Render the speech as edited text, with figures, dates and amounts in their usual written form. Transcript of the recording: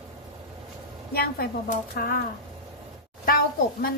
ย่างไฟเบาๆค่ะ เตากบมัน